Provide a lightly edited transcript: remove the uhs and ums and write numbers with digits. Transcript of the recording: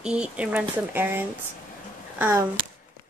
Eat and run some errands.